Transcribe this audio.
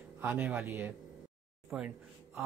आने वाली है। पॉइंट।